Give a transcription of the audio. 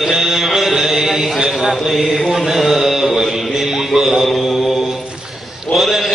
عليك خطيبنا والمنبر.